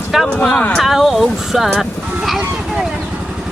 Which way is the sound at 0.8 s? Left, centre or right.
Centre.